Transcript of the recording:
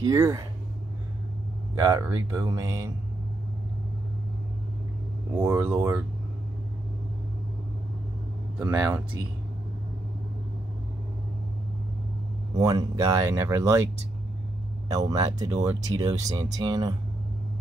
Here, got Repo Man, Warlord, the Mountie. One guy I never liked, El Matador Tito Santana.